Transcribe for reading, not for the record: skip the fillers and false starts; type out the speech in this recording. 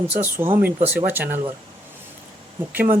तुमचं सोहम इन्फोसेवा चॅनलवर. मुख्यमंत्री.